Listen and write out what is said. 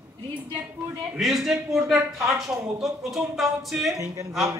Rich Dad Poor Dad. Rich Dad Poor Dad third সম্ভবত। প্রথমটা হচ্ছে। Think and Grow.